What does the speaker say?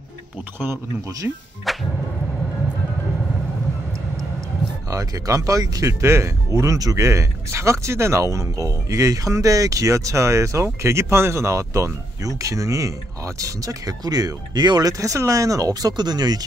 어떡하는 거지? 아, 이렇게 깜빡이 킬 때 오른쪽에 사각지대 나오는 거, 이게 현대 기아차에서 계기판에서 나왔던 요 기능이 아 진짜 개꿀이에요. 이게 원래 테슬라에는 없었거든요, 이.